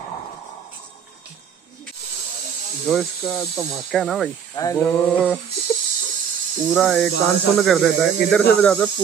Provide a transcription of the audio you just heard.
जो इसका धमाका है ना भाई, वो पूरा एक कान सुन कर देता है। इधर से बजाता है।